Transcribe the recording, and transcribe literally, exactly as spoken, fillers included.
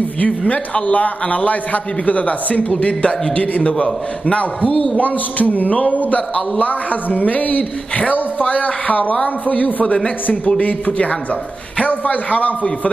You've met Allah and Allah is happy because of that simple deed that you did in the world. Now, who wants to know that Allah has made hellfire haram for you for the next simple deed? Put your hands up. Hellfire is haram for you for the